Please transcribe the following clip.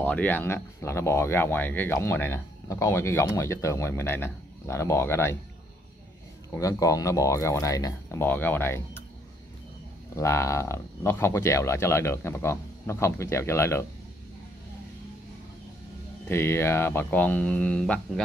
Bò đi ăn á là nó bò ra ngoài cái gỗng ngoài này nè, nó có ngoài cái gỗng ngoài vách tường ngoài này nè, là nó bò ra đây. Con rắn con nó bò ra ngoài này nè, nó bò ra ngoài này là nó không có trèo lại trở lại được nha bà con, nó không có trèo trở lại được. Thì bà con bắt rắn.